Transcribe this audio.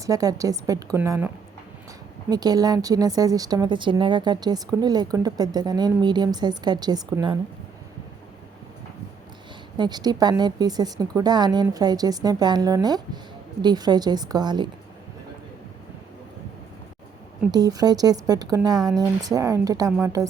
Cut చేసి పెట్టుకున్నాను. మీకు ఎలా చిన్న సైజ్ ఇష్టమైతే చిన్నగా కట్ చేసుకోండి, లేకుంటే పెద్దగా. నేను medium size cut చేసుకున్నాను. నెక్స్ట్ ఈ పన్నీర్ పీసెస్ని కూడా ఆనియన్ ఫ్రై చేసిన ప్యాన్లోనే డీప్ ఫ్రై చేసుకోవాలి. డీప్ ఫ్రై చేసి పెట్టుకున్న onions and tomatoes.